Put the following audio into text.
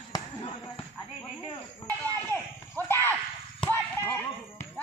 అదే.